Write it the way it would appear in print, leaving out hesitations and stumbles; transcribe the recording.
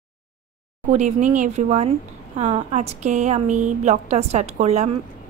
Good evening everyone. আজকে আমি ব্লগটা স্টার্ট করলাম।